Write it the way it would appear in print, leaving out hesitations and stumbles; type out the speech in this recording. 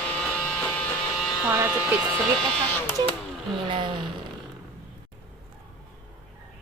พอเราจะปิดสวิตช์นะคะจึ๊บนี่เลย